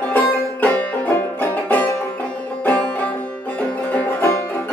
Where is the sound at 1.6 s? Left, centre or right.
Centre.